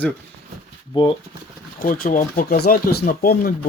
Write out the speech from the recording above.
Бо хочу вам показати, ось напомнити, бо.